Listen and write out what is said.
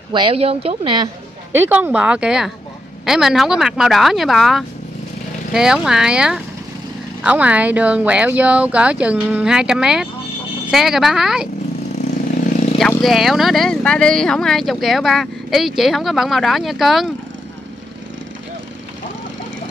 Quẹo vô một chút nè. Ý có con bò kìa. Ê, mình không có mặc màu đỏ nha bò. Thì ở ngoài á, ở ngoài đường quẹo vô cỡ chừng 200 m. Xe kìa ba Thái. Chọc ghẹo nữa để người ta đi, không ai chọc ghẹo ba. Y chị không có bận màu đỏ nha cưng.